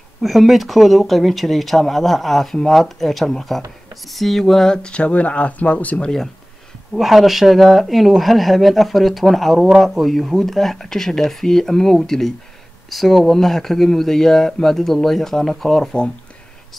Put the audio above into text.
Wuxuu meydkooda u qaybin jiray jaamacadaha caafimaad ee Jarmalka si iyaguna tijaabooyin caafimaad usii mariyaan. Waxaa la sheegaa inuu hal habeen 14 caruura oo Yuhuud ah ajasha dhaafiyey amaba uu dilay, isagoo wadnaha kaga mudaya maadada loo yaqaano chloroform.